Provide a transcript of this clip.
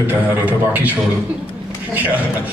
तैयार होता, बाकी छोड़ो। क्या?